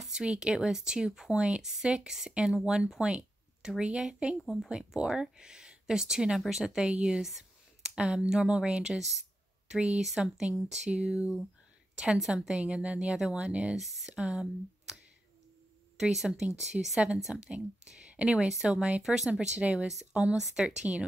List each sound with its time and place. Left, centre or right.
0.1 s speech: centre
10.9 s a woman's voice: right
12.0 s a woman's voice: centre
13.7 s speech: centre
14.1 s speech: centre
16.0 s speech: centre
17.5 s speech: centre
18.5 s a woman's voice: centre